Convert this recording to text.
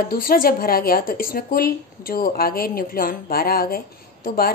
दूसरा जब भरा गया तो इसमें कुल जो आ गए न्यूक्लियॉन 12 आ गए, तो 12।